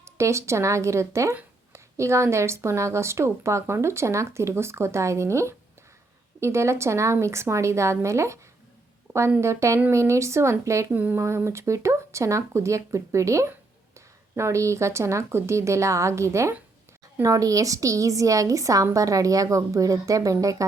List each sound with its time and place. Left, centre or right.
0.0 s speech: right
9.4 s speech: right
10.9 s speech: right
11.2 s speech: right
17.2 s speech: right